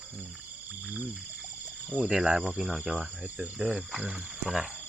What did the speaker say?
อุ้ย ได้หลายบ่พี่น้องเจ้าว่า หลายเติบเด้อ เป็นไง